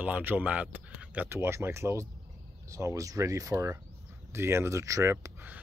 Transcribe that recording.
Laundromat, got to wash my clothes, so I was ready for the end of the trip.